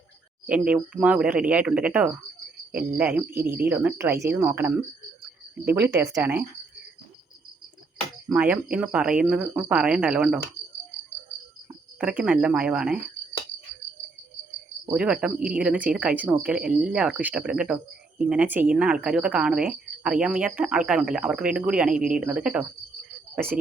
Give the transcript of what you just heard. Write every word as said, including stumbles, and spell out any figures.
എന്റെ ഉപ്പുമാവ് ഇവിടെ റെഡിയായിട്ടുണ്ട് കേട്ടോ. എല്ലാവരും ഈ രീതിയിലൊന്ന് ട്രൈ ചെയ്ത് നോക്കണം. അടിപൊളി ടേസ്റ്റാണേ. മയം എന്ന് പറയുന്നത് പറയണ്ടല്ലോ, കണ്ടോ, അത്രയ്ക്ക് നല്ല മയമാണേ. ഒരു വട്ടം ഈ രീതിയിലൊന്ന് ചെയ്ത് കഴിച്ച് നോക്കിയാൽ എല്ലാവർക്കും ഇഷ്ടപ്പെടും കേട്ടോ. ഇങ്ങനെ ചെയ്യുന്ന ആൾക്കാരുമൊക്കെ കാണുവേ, അറിയാൻ വയ്യാത്ത ആൾക്കാരുണ്ടല്ലോ, അവർക്ക് വേണ്ടി കൂടിയാണ് ഈ വീഡിയോ ഇടുന്നത് കേട്ടോ. അപ്പോൾ ശരി.